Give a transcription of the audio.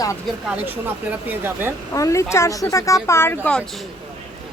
আজকের কালেকশন আপনারা পেয়ে যাবেন অনলি 400 টাকা পার গজ।